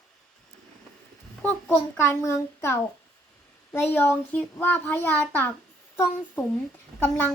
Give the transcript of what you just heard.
พวกกรมการเมืองเก่า ระยองคิดว่าพระยาตากซ่องสุมกำลัง